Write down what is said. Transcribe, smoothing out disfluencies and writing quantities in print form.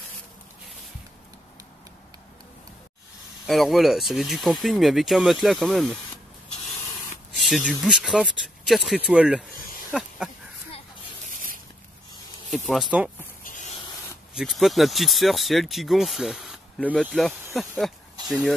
Alors voilà, ça va être du camping mais avec un matelas quand même. C'est du Bushcraft 4 étoiles. Et pour l'instant, j'exploite ma petite sœur, c'est elle qui gonfle le matelas. Génial.